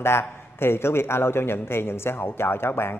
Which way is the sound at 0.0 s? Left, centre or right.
Left.